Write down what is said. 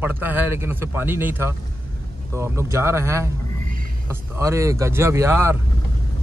पड़ता है, लेकिन उसमें पानी नहीं था, तो हम लोग जा रहे हैं। अरे गजब यार।